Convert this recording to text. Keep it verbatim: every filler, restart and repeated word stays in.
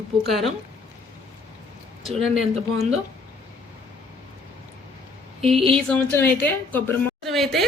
ఉప్పు కారం చూడండి ఎంత బాగుందో. ఈ ఈ సంవత్సరం అయితే కొబ్బరి అయితే.